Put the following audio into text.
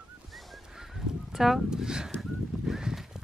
Chao.